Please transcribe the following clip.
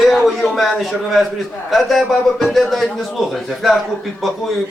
Пиво є у мене, Чорновець приніс. Та де баба піде, навіть не слухайся. Фляжку підпакую.